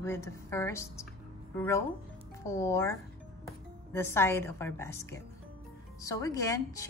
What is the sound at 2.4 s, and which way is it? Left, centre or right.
Speech, centre.